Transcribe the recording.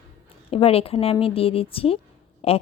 এবার এখানে আমি দিয়ে দিচ্ছি 1